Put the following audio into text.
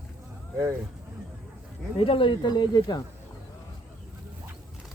এইটা লই তাহলে, এই যেটা।